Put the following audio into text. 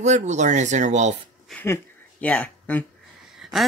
Would learn his inner wolf. Yeah. I